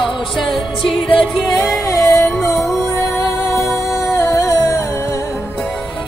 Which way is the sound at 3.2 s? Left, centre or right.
Left.